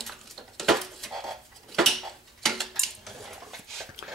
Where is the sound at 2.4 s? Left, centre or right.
Centre.